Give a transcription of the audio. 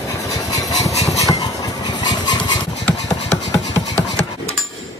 (no speech)